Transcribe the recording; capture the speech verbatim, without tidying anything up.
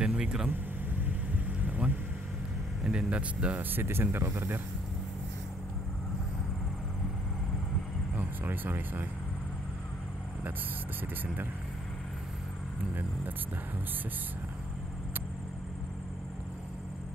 Then Wigram, that one, and then that's the city center over there. Oh, sorry, sorry, sorry. That's the city center, and then that's the houses.